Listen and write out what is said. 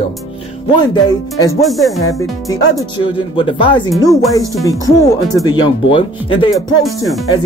One day, as was their habit, the other children were devising new ways to be cruel unto the young boy, and they approached him as he